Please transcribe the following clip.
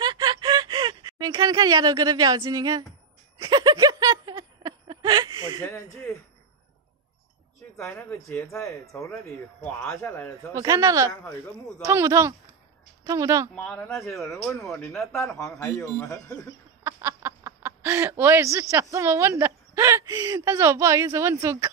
你看看丫头哥的表情，你看。我前天去摘那个蕨菜，从那里滑下来的时候，我看到了，刚好有个木桩，痛不痛？痛不痛？妈的，那些人问我，你那蛋黄还有吗？我也是想这么问的，但是我不好意思问出口。